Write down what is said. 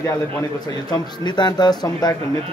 विद्यालय बनेको छ। यो नितान्त समुदायको नेतृत्व।